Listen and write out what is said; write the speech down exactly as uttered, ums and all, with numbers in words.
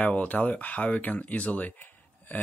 I will tell you how you can easily.